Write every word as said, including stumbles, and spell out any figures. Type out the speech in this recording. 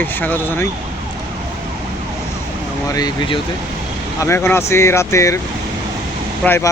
স্বাগত জানাই আমার এই ভিডিওতে। আমি এখন আছি রাতের প্রায়।